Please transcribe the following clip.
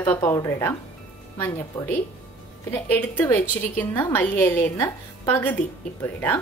Pepper powder ഇടാം, മഞ്ഞൾപ്പൊടി, പിന്നെ എടുത്തു വെച്ചിരിക്കുന്ന മല്ലിയിലയിൽ നിന്ന് പകുതി ഇപ്പോൾ ഇടാം.